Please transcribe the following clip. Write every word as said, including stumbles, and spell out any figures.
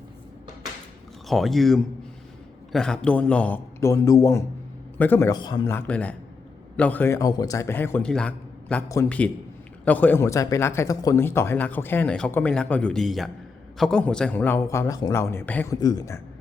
ขอยืม นะครับ โดนหลอก โดนลวง มันก็เหมือนกับความรักเลยแหละ เราเคยเอาหัวใจไปให้คนที่รัก รักคนผิด เราเคยเอาหัวใจไปรักใครสักคนนึงที่ต่อให้รักเขาแค่ไหนเขาก็ไม่รักเราอยู่ดีอ่ะเขาก็หัวใจของเราความรักของเราเนี่ยไปให้คนอื่นนะ